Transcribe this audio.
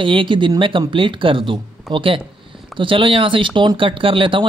एक ही दिन में कंप्लीट कर दूँ। ओके, तो चलो यहाँ से स्टोन कट कर लेता हूँ।